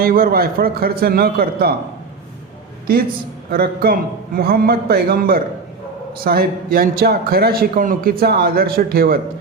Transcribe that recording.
वायफळ खर्च न करता तीच रक्कम मुहम्मद पैगंबर साहेब यांच्या खऱ्या शिकवणुकीचा आदर्श ठेवत.